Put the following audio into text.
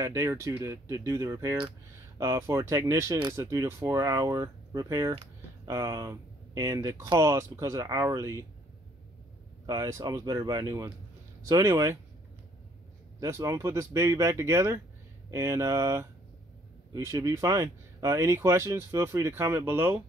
A day or two to do the repair. For a technician, it's a 3 to 4 hour repair. And the cost, because of the hourly, it's almost better to buy a new one. So anyway, that's I'm gonna put this baby back together, and we should be fine. Any questions, feel free to comment below.